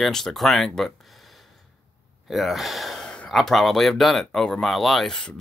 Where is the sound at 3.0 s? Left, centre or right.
Centre.